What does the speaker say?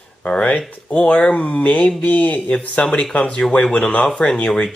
All right? Or maybe if somebody comes your way with an offer and you